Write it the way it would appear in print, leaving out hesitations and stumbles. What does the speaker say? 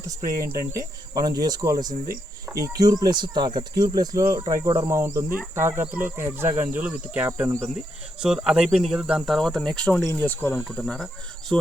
Spray ఏంటంటే మనం చేసుకోవాల్సింది ఈ క్యూర్ ప్లస్ తాకత్. క్యూర్ ప్లస్లో ట్రైకోడర్మా ఉంటుంది, తాకత్లో హెగ్జాగంజోల్ విత్ క్యాప్టెన్ ఉంటుంది. సో అది అయిపోయింది కదా. దాని తర్వాత నెక్స్ట్ రౌండ్ ఏం చేసుకోవాలనుకుంటున్నారా? సో